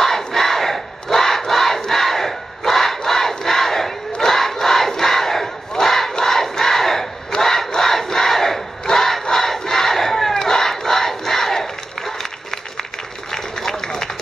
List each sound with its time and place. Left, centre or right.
0.0 s crowd: centre
13.3 s run: centre